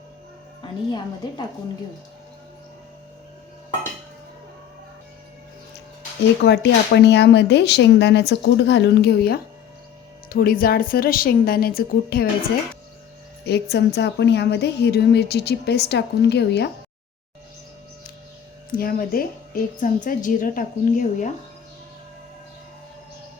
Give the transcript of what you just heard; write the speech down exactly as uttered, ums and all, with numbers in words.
आणि यामध्ये टाकून घेऊ. एक वाटी आपण यामध्ये शेंगदाण्याचं कूट घालून घेऊया. थोडी जाडसरच शेंगदाण्याचं कूट ठेवायचं आहे. एक चमचा आपण यामध्ये हिरवी मिरचीची पेस्ट टाकून घेऊया. यामध्ये एक चमचा जिरं टाकून घेऊया.